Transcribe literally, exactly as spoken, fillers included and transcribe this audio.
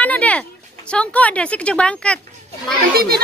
Anu deh, songkok deh si kejek bangket.